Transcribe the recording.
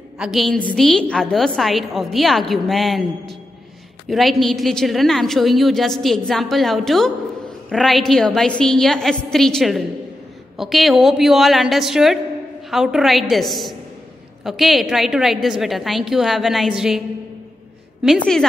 Against the other side of the argument. You write neatly, children. I am showing you just the example how to write here by seeing here S3, children. Okay, hope you all understood how to write this. Okay, try to write this better. Thank you. Have a nice day. Means is.